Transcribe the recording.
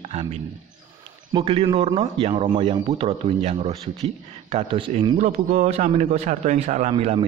Amin. Mugi linurna Yang Rama, Yang Putra tuwin Yang Roh Suci, kados ing mula buka samenika sarta ing salami-lami.